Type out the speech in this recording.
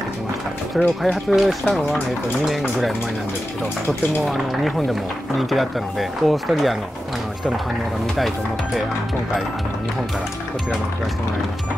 ってきました。それを開発したのは、2年ぐらい前なんですけど、とっても日本でも人気だったので、オーストリアの人の反応が見たいと思って、今回日本からこちらに送らせてもらいました。